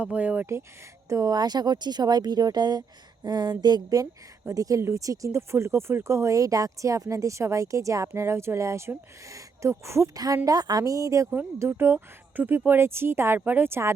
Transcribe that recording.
হয়ে ওঠে। তো আশা করছি সবাই ভিডিওটা দেখবেন। ওদিকে লুচি কিন্তু ফুলকো ফুলকো হয়েই ডাকছে আপনাদের সবাইকে যে আপনারাও চলে আসুন। তো খুব ঠান্ডা, আমি দেখুন দুটো টুপি পরেছি, তারপরেও।